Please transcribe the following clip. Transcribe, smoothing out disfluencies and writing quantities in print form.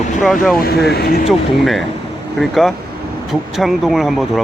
프라자 호텔 뒤쪽 동네, 그러니까 북창동을 한번